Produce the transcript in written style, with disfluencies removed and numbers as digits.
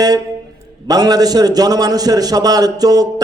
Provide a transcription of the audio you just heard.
বাংলাদেশের জনমানুষের সবার চোখ।